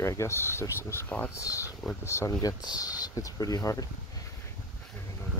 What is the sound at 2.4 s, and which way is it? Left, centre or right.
Speech, left.